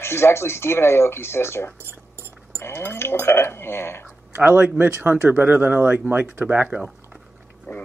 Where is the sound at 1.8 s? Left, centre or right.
Right.